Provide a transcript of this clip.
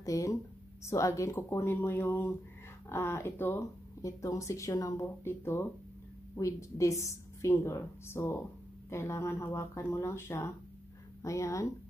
So again, kukunin mo yung itong section ng buhok dito with this finger. So, kailangan hawakan mo lang siya. Ayan.